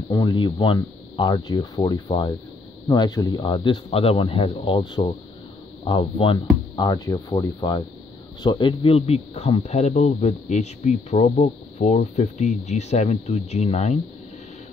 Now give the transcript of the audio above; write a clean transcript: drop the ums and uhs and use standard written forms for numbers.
Only one RJ45. No, actually, this other one has also one RJ45. So it will be compatible with HP ProBook 450 G7 to G9.